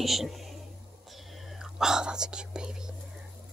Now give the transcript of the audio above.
Oh, that's a cute baby.